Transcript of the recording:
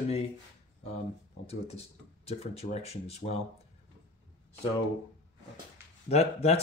Me. I'll do it this different direction as well. So that's